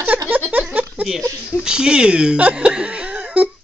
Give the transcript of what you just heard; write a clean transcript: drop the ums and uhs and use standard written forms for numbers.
Yeah. Pew.